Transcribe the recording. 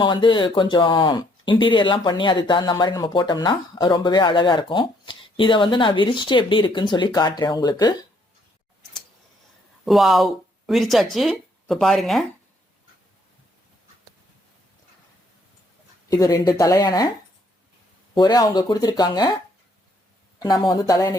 வந்து கொஞ்சம் இன்டீரியர்லாம் பண்ணி அதுக்கு தகுந்த மாதிரி நம்ம போட்டோம்னா ரொம்பவே அழகா இருக்கும். இதை வந்து நான் விரிச்சிட்டு எப்படி இருக்குன்னு சொல்லி காட்டுறேன் உங்களுக்கு. வாவ், விரிச்சாச்சு. இப்போ பாருங்க, இது ரெண்டு தலையணை ஒரே அவங்க கொடுத்துருக்காங்க. நம்ம வந்து தலையணை.